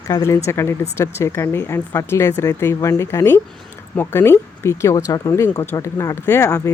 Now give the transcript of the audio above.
కదిలించకండి, disturb చేయకండి. And fertiliser అయితే ఇవ్వండి, కానీ మొక్కని పీకి ఒక చోట నుండి ఇంకో చోటకి నాటితే అవి.